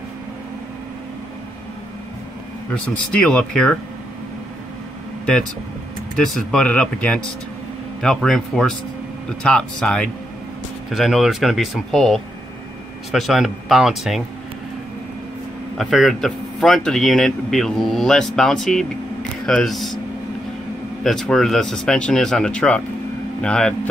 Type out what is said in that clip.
There's some steel up here that this is butted up against to help reinforce the top side, because I know there's going to be some pull, especially on the bouncing. I figured the front of the unit would be less bouncy because that's where the suspension is on the truck. Now I have